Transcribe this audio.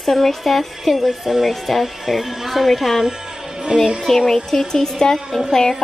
Summer stuff, Kinsley summer stuff for summertime, and then Camry Tutu stuff, and Claire.